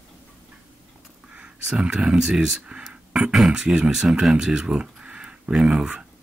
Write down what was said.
Sometimes these, excuse me, sometimes these will remove.